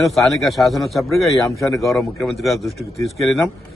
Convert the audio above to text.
స్థానిక శాసనసభ్యుడిగా ఈ అంశాన్ని గౌరవ ముఖ్యమంత్రి గారి దృష్టికి తీసుకెళ్లినాం.